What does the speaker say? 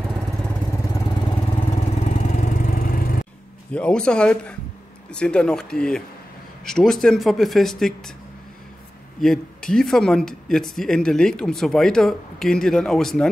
Hier außerhalb sind dann noch die Stoßdämpfer befestigt. Je tiefer man jetzt die Ende legt, umso weiter gehen die dann auseinander.